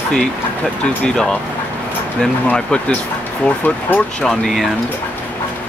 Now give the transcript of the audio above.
Feet, cut 2 feet off. Then when I put this 4-foot porch on the end,